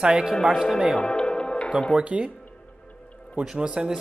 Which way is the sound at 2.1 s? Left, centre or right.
Right.